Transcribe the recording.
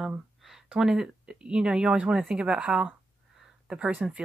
It's one of the, you know, you always want to think about how the person feels.